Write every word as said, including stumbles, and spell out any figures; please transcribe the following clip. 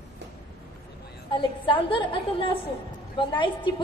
Александър Атанасов, дванайсети.